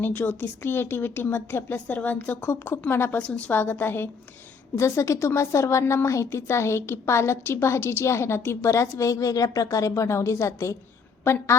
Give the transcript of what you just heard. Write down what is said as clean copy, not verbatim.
आणि ज्योतिष क्रिएटिव्हिटीमध्ये आपल्या सर्वांचं खूप खूप मनापासून स्वागत आहे. जसं की तुम्हा सर्वांना माहितीच आहे की पालकची भाजी जी आहे ना, ती बऱ्याच वेगवेगळ्या प्रकारे बनवली जाते, पण.